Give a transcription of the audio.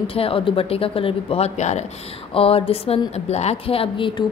है और दुपट्टे का कलर भी बहुत प्यारा है। और this one black है। अब ये टू।